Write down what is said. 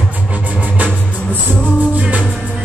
I'm a soldier.